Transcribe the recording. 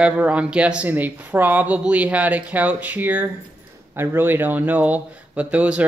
However, I'm guessing they probably had a couch here. I really don't know, but those